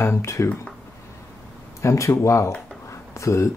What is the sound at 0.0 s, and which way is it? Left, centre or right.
Speech, left.